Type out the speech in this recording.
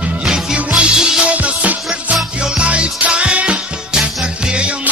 If you want to know the secrets of your lifetime, better clear your